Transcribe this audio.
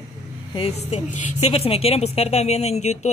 Sí, por si me quieren buscar también en YouTube.